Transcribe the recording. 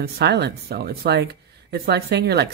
In silence, though. It's like saying you're like